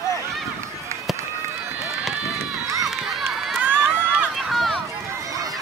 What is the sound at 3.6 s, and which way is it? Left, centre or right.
Crowd, right.